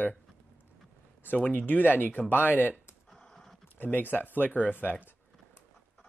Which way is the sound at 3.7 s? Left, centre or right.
Left.